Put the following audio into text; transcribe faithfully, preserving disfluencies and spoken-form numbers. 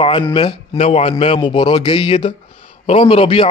ما نوعا ما مباراة جيدة. رامي ربيعة.